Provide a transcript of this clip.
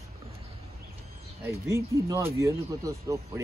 Aí 29 anos que eu estou sofrendo.